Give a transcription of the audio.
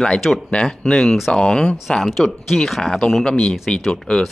หลายจุดนะ1 2 3 จุดที่ขาตรงนู้นก็มี 4 จุดเออ